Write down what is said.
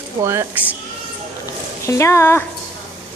Works. Hello.